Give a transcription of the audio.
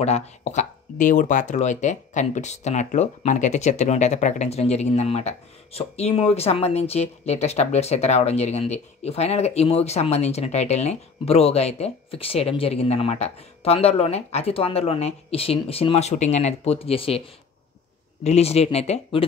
కూడా ఒక దేవుడి పాత్రలో అయితే కనిపిస్తున్నట్లు మనకైతే చిత్రం అయితే ప్రకటించడం జరిగిందనమాట. సో ఈ మూవీకి సంబంధించి లేటెస్ట్ అప్డేట్స్ అయితే రావడం జరిగింది. ఈ ఫైనల్గా ఈ మూవీకి సంబంధించిన టైటిల్ని బ్రోగా అయితే ఫిక్స్ చేయడం జరిగిందనమాట. అతి తొందరలోనే ఈ సినిమా షూటింగ్ అనేది పూర్తి చేసి రిలీజ్ డేట్ని అయితే విడుదల.